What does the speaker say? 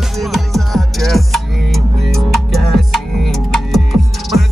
Que é simples, que é simples. Mas